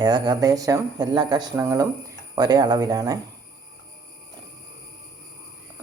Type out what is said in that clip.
ഏകദേശം എല്ലാ കഷ്ണങ്ങളും ഒരേ അളവിലാണ്.